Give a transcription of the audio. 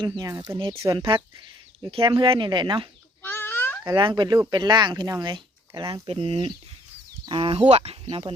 ພີ່ນ້ອງ ເພິ່ນເຮັດສວນຜັກຢູ່แคมเฮือนนี่แหละเนาะ กำลังเป็นรูปเป็นร่างพี่น้องเอ้ย กำลังเป็นฮั้วเนาะ เพิ่น